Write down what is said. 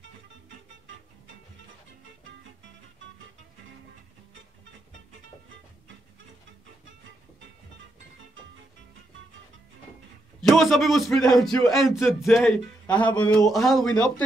Yo, what's up, it was Free Down you, and today I have a little Halloween update.